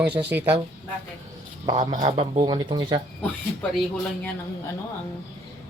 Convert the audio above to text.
Isang sitaw. Bakit? Baka mahabang bunga nitong isa. Uy, pareho lang yan ang ano, ang.